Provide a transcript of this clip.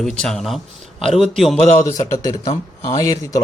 அறிவிச்சாங்கன்னா 69வது சட்ட திருத்தம் 1900.